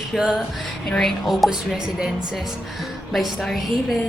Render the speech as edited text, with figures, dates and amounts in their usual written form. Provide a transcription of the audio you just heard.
And we're in Opus Residences by Starhaven.